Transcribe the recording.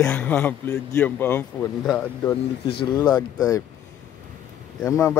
I want to play game on phone. That done fish a long time. Yeah, man.